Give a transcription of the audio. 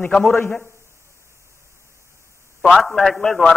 कम हो रही है? स्वास्थ्य महकमे द्वारा।